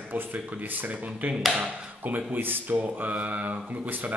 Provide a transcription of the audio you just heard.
Posto, ecco, di essere contenuta come questo.